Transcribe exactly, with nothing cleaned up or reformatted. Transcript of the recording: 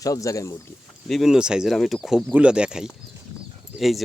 সব জায়গায় মুরগি বিভিন্ন সাইজের। আমি একটু খোপগুলো দেখাই। এই যে।